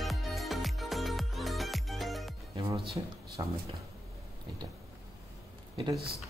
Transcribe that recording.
এবার হচ্ছে সামনেরটা, এটা জাস্ট।